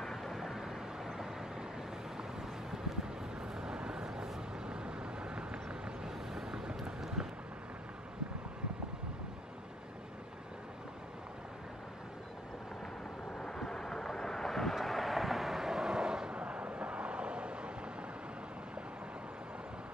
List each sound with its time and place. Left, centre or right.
0.0 s vehicle: centre
3.3 s vehicle: right
6.0 s vehicle: centre
13.6 s vehicle: centre; by 16.3 s right
16.3 s vehicle: right